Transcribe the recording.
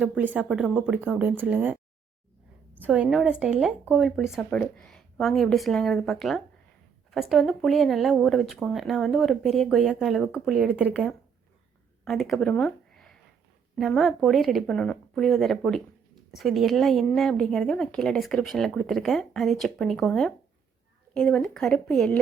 புளி சாப்பாடு ரொம்ப பிடிக்கும் அப்படின்னு சொல்லுங்கள். ஸோ என்னோடய ஸ்டைலில் கோவில் புளி சாப்பாடு வாங்க எப்படி செய்யலாங்கிறது பார்க்கலாம். ஃபஸ்ட்டு வந்து புளியை நல்லா ஊற வச்சுக்கோங்க. நான் வந்து ஒரு பெரிய கொய்யாக்காய் அளவுக்கு புளி எடுத்திருக்கேன். அதுக்கப்புறமா நம்ம பொடி ரெடி பண்ணணும், புளியோதரை பொடி. ஸோ இது எல்லாம் என்ன அப்படிங்கிறதையும் நான் கீழே டிஸ்கிரிப்ஷனில் கொடுத்துருக்கேன், அதை செக் பண்ணிக்கோங்க. இது வந்து கருப்பு எள்ளு.